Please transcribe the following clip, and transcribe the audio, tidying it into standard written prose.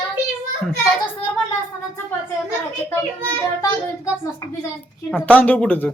तसं जर म्हणलं असताना चपात्या करायच्या तर मग मी तांदूळ घातलं असतं भिजायला. आणि तांदूळ कुठे?